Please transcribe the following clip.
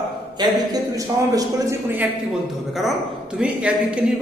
A B কে তুমি সমাবেশ করলে যে কোনো একটি বলতে হবে, কারণ তুমি এ বি কে।